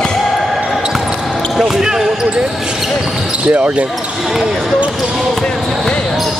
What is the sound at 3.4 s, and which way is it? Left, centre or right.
Speech, right.